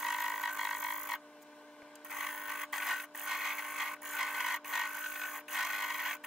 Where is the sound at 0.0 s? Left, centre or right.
Centre.